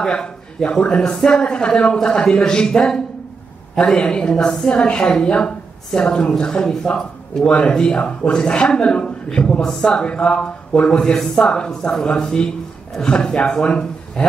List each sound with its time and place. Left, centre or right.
0.0 s a woman's voice: centre